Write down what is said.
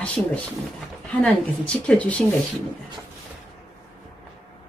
하신 것입니다. 하나님께서 지켜주신 것입니다.